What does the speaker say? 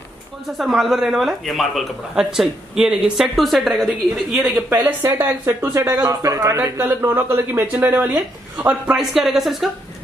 कौन सा sir marble रहने वाला है? ये मार्बल कपड़ा। अच्छा, ये देखिए set to set रहेगा। देखिए ये देखिए पहले सेट आएगा, set to set आएगा दोस्तों, 8-8 कलर 9-9 कलर की मैचिंग रहने वाली है। और प्राइस क्या रहेगा सर इसका?